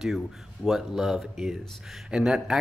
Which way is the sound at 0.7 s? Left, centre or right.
Centre.